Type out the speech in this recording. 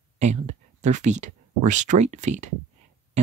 And their feet were straight feet.